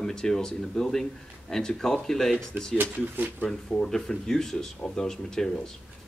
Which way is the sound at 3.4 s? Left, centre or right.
Centre.